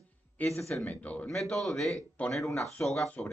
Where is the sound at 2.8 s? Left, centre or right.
Left.